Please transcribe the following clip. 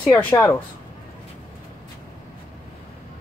See our shadows.